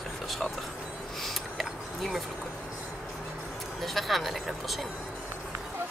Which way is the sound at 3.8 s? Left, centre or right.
Centre.